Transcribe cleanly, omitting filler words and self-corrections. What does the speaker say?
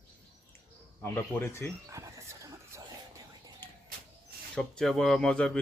আমরা পড়েছি। সবচেয়ে মজার।